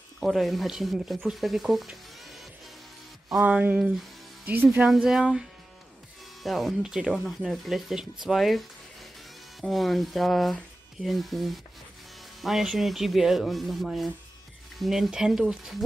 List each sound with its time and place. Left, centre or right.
0.2 s speech: centre
3.3 s speech: centre
6.4 s speech: centre